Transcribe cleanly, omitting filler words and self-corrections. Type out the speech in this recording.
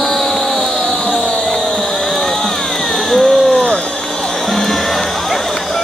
すごい。